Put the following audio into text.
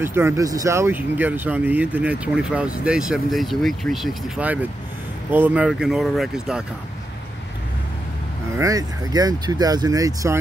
During business hours, you can get us on the internet 24 hours a day, 7 days a week, 365 at allamericanautowreckers.com. All right, again, 2008 Scion